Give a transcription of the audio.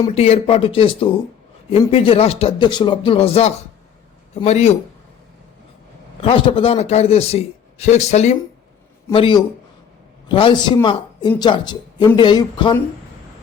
Committee ఏర్పాటు చేస్తూ MPJ రాష్ట్ర అధ్యక్షులు అబ్దుల్ రజాక్ మరియు రాష్ట్ర ప్రధాన కార్యదర్శి షేక్ సలీం మరియు రాయలసీమ ఇన్ఛార్జ్ ఎండి అయూబ్ ఖాన్.